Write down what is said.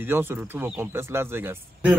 On se retrouve au complexe Las Vegas.